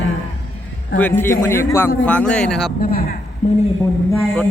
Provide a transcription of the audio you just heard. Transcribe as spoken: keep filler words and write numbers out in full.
พื้นที่มื้อนี้กว้างขวางเลยนะครับ นะคะมือนี้บุญใหญ่ รถ